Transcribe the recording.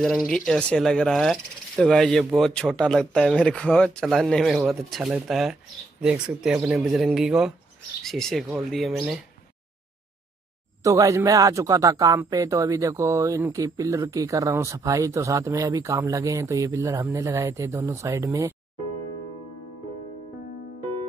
बजरंगी ऐसे लग रहा है। तो गाइस ये बहुत छोटा लगता है मेरे को, चलाने में बहुत अच्छा लगता है। देख सकते हैं अपने बजरंगी को, शीशे खोल दिए मैंने। तो गाइस मैं आ चुका था काम पे, तो अभी देखो इनकी पिलर की कर रहा हूँ सफाई। तो साथ में अभी काम लगे हैं, तो ये पिलर हमने लगाए थे दोनों साइड में।